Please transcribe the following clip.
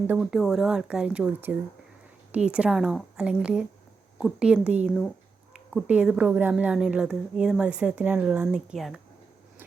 കണ്ടുമുട്ടിയ ഓരോ ആൾക്കാരും ചോദിച്ചത് ടീച്ചറാണോ, അല്ലെങ്കിൽ കുട്ടി എന്ത് ചെയ്യുന്നു, കുട്ടി ഏത് പ്രോഗ്രാമിലാണുള്ളത്, ഏത് മത്സരത്തിനാണുള്ളതെന്നൊക്കെയാണ്.